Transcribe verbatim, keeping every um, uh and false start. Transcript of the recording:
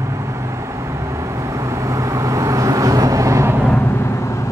(no speech)